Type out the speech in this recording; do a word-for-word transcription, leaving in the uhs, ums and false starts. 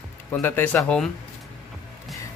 Punta tayo sa home.